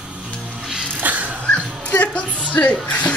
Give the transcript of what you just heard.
They're not straight.